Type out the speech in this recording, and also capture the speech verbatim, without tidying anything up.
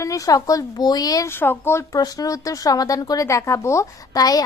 সকল বইয়ের সকল প্রশ্নের উত্তর সমাধান করে দেখাবো, তাই।